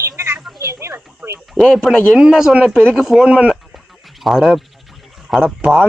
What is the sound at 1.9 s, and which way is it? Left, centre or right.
Speech, centre.